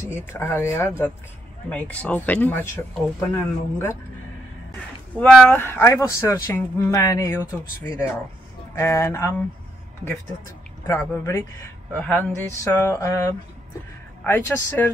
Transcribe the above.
Seat area that makes it open, much open and longer. Well, I was searching many YouTube videos and I'm gifted probably handy, so I just searched.